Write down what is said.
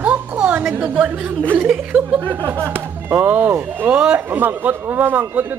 Oko, nagdugo naman ang buli ko. Oo. Oy! Mamangkot, mamangkot.